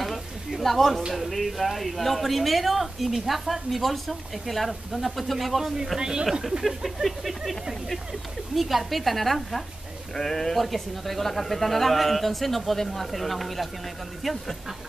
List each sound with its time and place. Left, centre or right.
0.0 s a sound: centre
1.1 s a woman's voice: centre
5.9 s speech: right
6.6 s a woman's voice: centre
8.5 s a woman's voice: centre